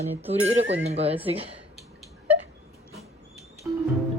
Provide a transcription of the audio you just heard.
아니, 둘이 이러고 있는 거예요, 지금.